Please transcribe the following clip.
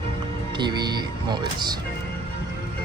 TV, movies.